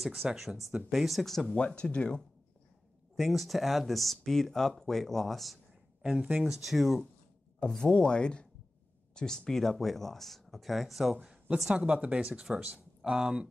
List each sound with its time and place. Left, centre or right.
0.0 s speech: centre
1.6 s speech: centre
3.2 s speech: centre
6.2 s speech: right
6.5 s speech: centre
7.6 s speech: centre
11.7 s speech: right